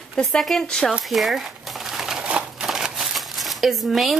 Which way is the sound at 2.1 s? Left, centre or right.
Right.